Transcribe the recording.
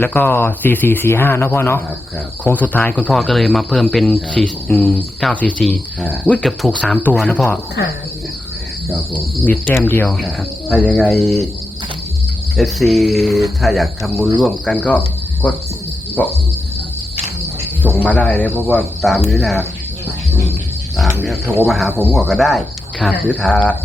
แล้วก็4445เนาะพ่อเนาะ ครับครับ โค้งสุดท้ายคุณพ่อก็เลยมาเพิ่มเป็น4 944 อุ้ยเกือบถูกสามตัวนะพ่อ ค่ะ ครับผม บิดแต้มเดียวครับ ถ้ายังไง FC ถ้าอยากทำบุญร่วมกันก็ส่งมาได้เลยเพราะว่าตามนี้นะตามนี้โทรมาหาผมก่อนก็ได้ ครับ หรือถ้า